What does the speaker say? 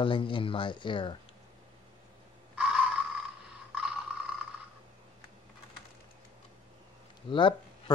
In my ear. Leopard.